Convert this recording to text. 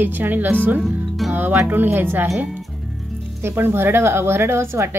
मिरची आणि लसूण वाटून घ्यायचं आहे, ते पण भरडच.